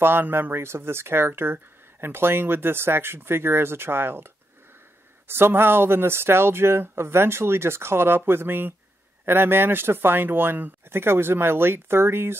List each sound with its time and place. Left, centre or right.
0.0 s speech: right
5.3 s speech: right